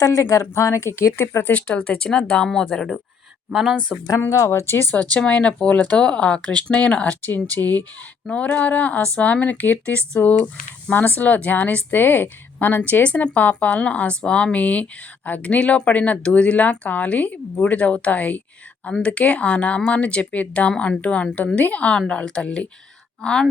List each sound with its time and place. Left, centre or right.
0.0 s speech: left
1.5 s speech: left
3.5 s speech: centre
4.3 s a woman's voice: left
4.6 s speech: left
5.1 s speech: left
8.3 s speech: left